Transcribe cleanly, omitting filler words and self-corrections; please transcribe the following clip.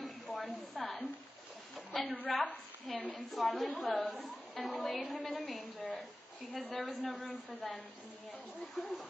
Born son, and wrapped him in swaddling clothes and laid him in a manger, because there was no room for them in the inn.